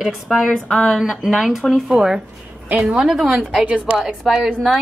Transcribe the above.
It expires on 9/24, and one of the ones I just bought expires 9.